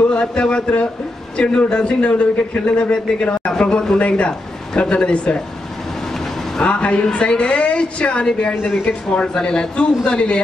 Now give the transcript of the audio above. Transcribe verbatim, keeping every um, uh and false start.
आता मात्र चेंडू dancing down the wicket खेळण्याचा प्रयत्न केला. आक्रमण पुन्हा एकदा करताना दिसतोय. हा हा इनसाइड एज आणि behind the wicket fault झालेला आहे, चूक झालेली आहे.